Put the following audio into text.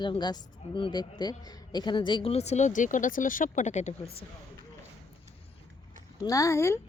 গাছ দেখতে, এখানে যেগুলো ছিল, যে কটা ছিল সব কটা কেটে ফেলছে। না হিল।